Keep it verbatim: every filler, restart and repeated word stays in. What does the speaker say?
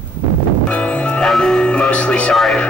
I'm mostly sorry.